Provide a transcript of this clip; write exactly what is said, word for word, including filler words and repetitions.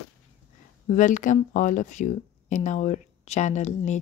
Welcome all of you in our channel.